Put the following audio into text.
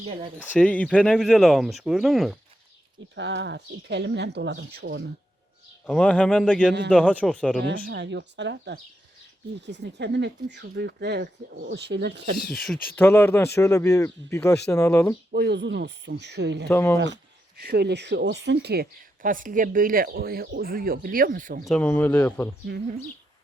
Şey ipe ne güzel ağmış, gördün mü? İp ağır. İp elimle doladım çoğunu. Ama hemen de kendi daha çok sarılmış. Ha, yok sarar da. Bir ikisini kendim ettim. Şu büyükler, o şeyler kendim. Şu çıtalardan şöyle birkaç tane alalım. Boy uzun olsun şöyle. Tamam. Bak, şöyle şu olsun ki fasulye böyle uzuyor, biliyor musun? Tamam, öyle yapalım. Hı hı.